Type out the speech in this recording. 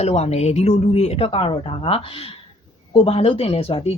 လုပ်ရမလဲ။ဒီလိုလူတွေအတွက်ကတော့ဒါကကိုဘာလုပ်သင့်လဲဆိုတာသိ။